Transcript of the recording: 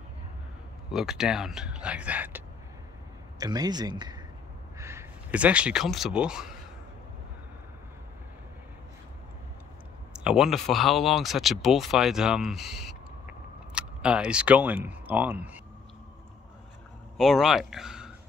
Look down like that. Amazing. It's actually comfortable. I wonder for how long such a bullfight is going on. All right.